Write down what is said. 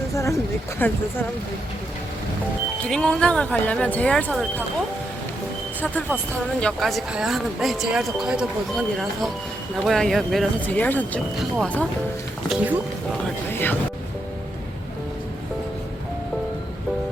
사람도 있고 안 쓴 사람도 있고. 기린공장을 가려면 JR선을 타고 셔틀버스 타는 역까지 가야 하는데 JR 도카이도 본선이라서 나고야역 내려서 JR선 쭉 타고 와서 기후 갈 거예요.